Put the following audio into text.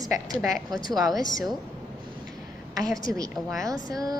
Back to back for 2 hours, so I have to wait a while. So.